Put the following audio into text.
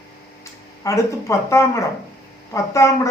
அடுத்து 10ஆம் இடம். 10ஆம்.